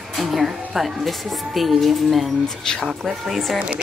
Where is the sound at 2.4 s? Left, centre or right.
Centre.